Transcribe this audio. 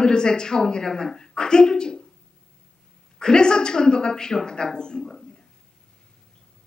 그릇의 차원이라면 그대로죠. 그래서 전도가 필요하다고 하는 겁니다.